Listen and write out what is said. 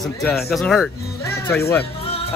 Doesn't hurt. I'll tell you what.